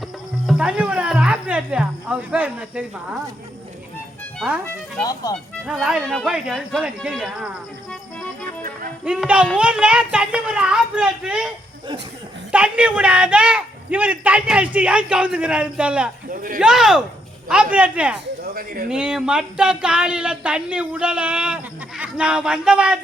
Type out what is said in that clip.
தண்ணி விடாத ஆப்ரேட்டர், அவர் பேர் என்ன தெரியுமா? ஆ? நான் வாயில நான் போயிட்டேன் சொல்ல கேள்வி. இந்த ஊர்ல தண்ணி விடுற ஆப்ரேட்டர் தண்ணி விடாத இவர் தண்ணி அடிச்சு ஏன் கவுந்துக்கிறாரு தெரியல. யோ ஆப்ரேட்டர், நீ மட்டும் காலையில தண்ணி விடல, நான் வந்த.